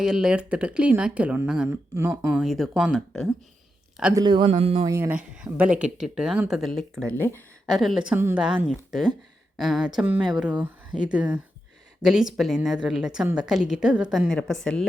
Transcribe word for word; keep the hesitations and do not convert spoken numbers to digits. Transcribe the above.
ಎಲ್ಲ ಎಡ್ತಿಟ್ಟು ಕ್ಲೀನ್ ಹಾಕ್ಯಲ್ಲ ನಂಗೆ ನೋ ಇದು ಕೋನಟ್ಟು. ಅದ್ಲು ಒಂದೊಂದು ಇങ്ങനെ ಬಲೆ ಕೆಟ್ಟಿಟ್ಟು ಅಂಥದ್ದೆಲ್ಲ ಇಕ್ಕಡಲ್ಲಿ ಅದರೆಲ್ಲ ಚಂದ ಆഞ്ഞിಟ್ಟು ಚಮ್ಮೆ ಅವರು ಇದು ಗಲೀಜು ಪಲ್ಯನ ಅದರೆಲ್ಲ ಚಂದ ಕಲಿಗಿಟ್ಟು ಅದ್ರ ತಣ್ಣೀರ ಪಸೆಲ್ಲ.